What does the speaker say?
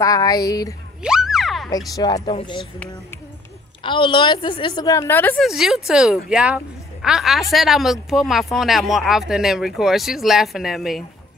Side. Yeah. Make sure I don't. Oh, Lord, is this Instagram? No, this is YouTube, y'all. I said I'm going to pull my phone out more often than record. She's laughing at me.